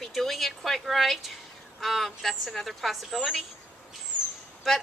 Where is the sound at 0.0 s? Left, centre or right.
Centre.